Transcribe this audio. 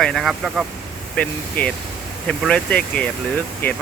นะครับ แล้วก็เป็นเกจ temperature gauge หรือเกจ